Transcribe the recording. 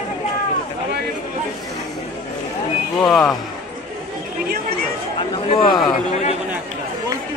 বাহ বাহ।